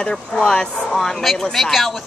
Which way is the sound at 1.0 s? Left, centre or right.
Centre.